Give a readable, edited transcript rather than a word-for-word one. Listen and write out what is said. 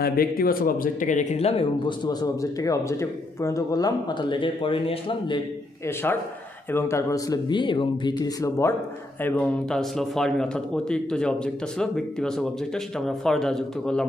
ব্যক্তিবাচক অবজেক্টটাকে রেখে দিলাম এবং বস্তুবাচক অবজেক্টটাকে অবজেক্টে পরিণত করলাম, অর্থাৎ লেটের পরে নিয়ে আসলাম late a shirt, এবং তারপরে ছিল বি এবং V3 ছিল বট এবং তার ছিল ফর মি, অর্থাৎ অতিরিক্ত যে অবজেক্টটা ছিল ব্যক্তিবাচক অবজেক্টটা সেটা আমরা ফর দ্বারা যুক্ত করলাম।